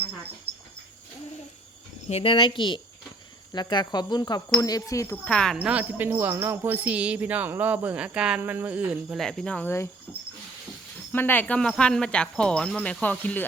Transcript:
เฮ็ดแนวใดกิ แล้วก็ขอบบุญขอบคุณ FC ทุกท่านเนาะ ที่เป็นห่วงน้องโพสีพี่น้อง รอเบิ่งอาการมันมื้ออื่นพู้นแหละพี่น้องเอ้ย มันได้กรรมพันธุ์มาจากพ่อมันบ่แม่ คอกินเลือด